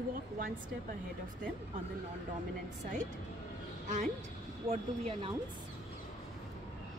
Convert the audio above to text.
Walk one step ahead of them on the non-dominant side, and what do we announce?